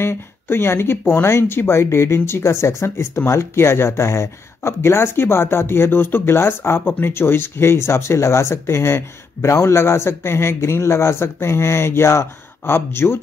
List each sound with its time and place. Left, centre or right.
0.0 s speech: left